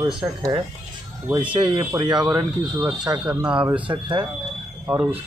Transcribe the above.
आवश्यक है, वैसे ये पर्यावरण की सुरक्षा करना आवश्यक है और उस।